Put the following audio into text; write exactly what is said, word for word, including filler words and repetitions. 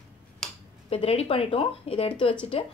இப்போ இது ரெடி பண்ணிட்டோம். இதை எடுத்து வச்சுட்டு.